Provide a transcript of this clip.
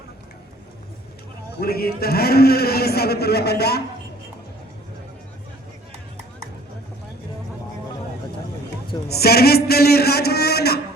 ಹುಡುಗಿ. 6-7ರಲ್ಲಿ ಸಾಗುತ್ತಿರುವ ಪಂದ್ಯ. ಸರ್ವಿಸ್ ನಲ್ಲಿ ರಾಜು.